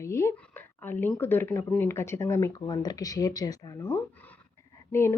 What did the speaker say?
ఆ లింక్ దొరికినప్పుడు నేను ఖచ్చితంగా మీకు అందరికీ షేర్ చేస్తాను. నేను.